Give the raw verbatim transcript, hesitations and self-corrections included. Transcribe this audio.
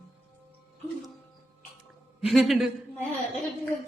എങ്ങനെയുണ്ട്?